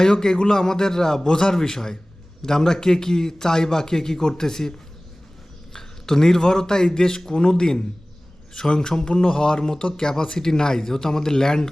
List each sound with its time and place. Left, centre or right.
0.0 s a man's voice: left
5.7 s a man's voice: left